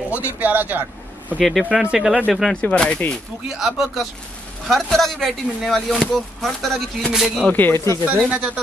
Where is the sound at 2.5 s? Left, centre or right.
Left.